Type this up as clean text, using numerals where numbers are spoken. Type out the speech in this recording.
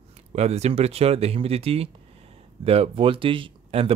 We have the temperature, the humidity, the voltage, and the